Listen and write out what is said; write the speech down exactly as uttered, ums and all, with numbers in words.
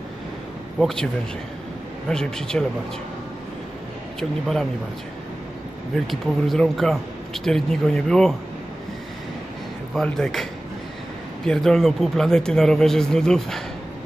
Łokcie wężej. Wężej przy ciele bardziej. Ciągnij barami bardziej. Wielki powrót Romka. Cztery dni go nie było. Waldek pierdolnął pół planety na rowerze z nudów.